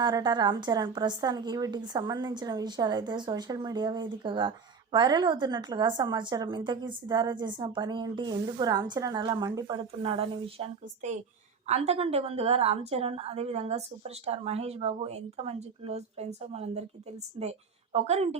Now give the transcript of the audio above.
రామ్ చరణ్. ప్రస్తుతానికి వీటికి సంబంధించిన విషయాలు అయితే సోషల్ మీడియా వేదికగా వైరల్ అవుతున్నట్లుగా సమాచారం. ఇంతకీ సితార చేసిన పని ఏంటి, ఎందుకు రామ్ చరణ్ అలా మండిపడుతున్నాడు అనే విషయానికి వస్తే, అంతకంటే ముందుగా రామ్ చరణ్ అదేవిధంగా సూపర్ స్టార్ మహేష్ బాబు ఎంత మంచి క్లోజ్ ఫ్రెండ్స్ మనందరికీ తెలిసిందే. ఒకరింటికి.